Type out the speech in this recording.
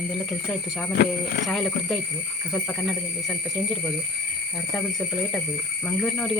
ಒಂದೆಲ್ಲ ಕೆಲಸ ಆಯಿತು. ಚಾ ಮತ್ತು ಚಾ ಎಲ್ಲ ಕುಡ್ದಾಯಿತು. ಒಂದು ಸ್ವಲ್ಪ ಕನ್ನಡದಲ್ಲಿ ಸ್ವಲ್ಪ ಚೇಂಜ್ ಇರ್ಬೋದು, ಅರ್ಥ ಆಗೋದು ಸ್ವಲ್ಪ ಲೇಟ್ ಆಗ್ಬೋದು ಮಂಗಳೂರಿನವರಿಗೆ.